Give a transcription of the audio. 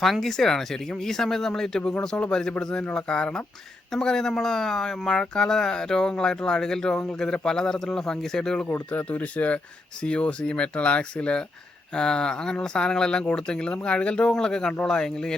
ഫംഗിസൈഡാണ് ശരിക്കും. ഈ സമയത്ത് നമ്മൾ ഈ ടെബുക്കോണസോൾ പരിചയപ്പെടുത്തുന്നതിനുള്ള കാരണം നമുക്കറിയാം, നമ്മൾ മഴക്കാല രോഗങ്ങളായിട്ടുള്ള അഴുകൽ രോഗങ്ങൾക്കെതിരെ പലതരത്തിലുള്ള ഫംഗിസൈഡുകൾ കൊടുത്ത് തുരിശ്, COC, മെറ്റലാക്സിൽ അങ്ങനെയുള്ള സാധനങ്ങളെല്ലാം കൊടുത്തെങ്കിലും നമുക്ക് അഴുകൽ രോഗങ്ങളൊക്കെ കൺട്രോൾ ആയെങ്കിലും.